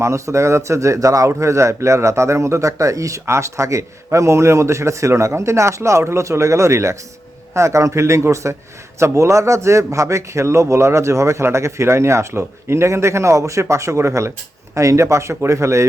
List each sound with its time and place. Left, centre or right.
0.0 s a man's voice: right